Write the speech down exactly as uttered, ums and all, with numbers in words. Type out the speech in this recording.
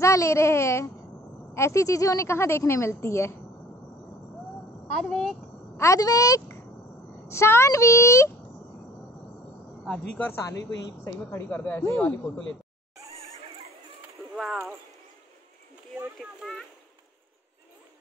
ले रहे हैं। ऐसी चीजें उन्हें कहाँ देखने मिलती है। अद्विक, अद्विक, शानवी, अद्विक और सानवी को यहीं सही में खड़ी कर दो, ऐसे ही वाली फोटो लेते। वाह, ब्यूटीफुल।